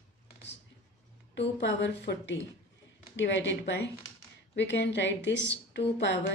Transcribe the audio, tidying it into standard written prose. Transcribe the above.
2 power 40 divided by, we can write this 2 power.